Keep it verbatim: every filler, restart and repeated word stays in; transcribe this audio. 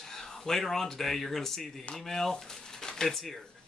Later on today, you're gonna see the email. It's here.